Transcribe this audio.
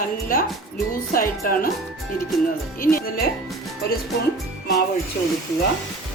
നല്ല ലൂസായിട്ടാണ് ഇരിക്കുന്നത്. ഇനി ഇതിൽ ഒരു സ്പൂൺ മാവ് ഒഴിച്ച് കൊടുക്കുക.